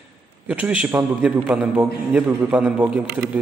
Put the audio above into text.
I oczywiście Pan Bóg nie byłby Panem Bogiem, który by